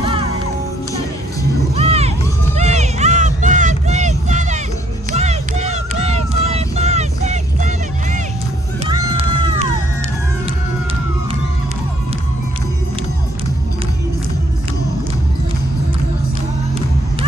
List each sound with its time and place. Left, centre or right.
0.0 s music: centre
1.8 s crowd: centre
5.1 s vehicle: right
8.8 s music: centre